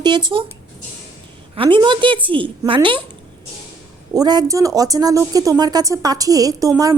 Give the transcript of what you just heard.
দিয়েছো? আমি মত দিয়েছি মানে? ওরা একজন অচেনা লোককে তোমার কাছে পাঠিয়ে তোমার